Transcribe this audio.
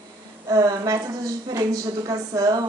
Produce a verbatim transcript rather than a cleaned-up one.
Uh, métodos diferentes de educação.